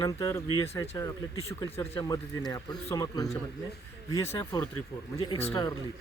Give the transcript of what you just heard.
नंतर VSIच्या आपल्या टिश्यू कल्चरच्या मदतीने आपण सोमाक्लोनच्या मदतीने VSI 434 म्हणजे एक्स्ट्रा अर्ली.